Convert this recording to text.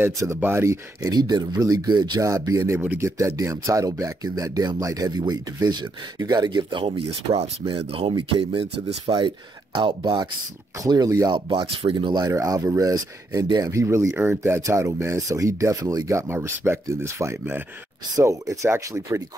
To the body, and he did a really good job being able to get that damn title back in that damn light heavyweight division. You got to give the homie his props, man. The homie came into this fight, outboxed, clearly outboxed friggin' Eleider Alvarez, and damn, he really earned that title, man. So he definitely got my respect in this fight, man. So it's actually pretty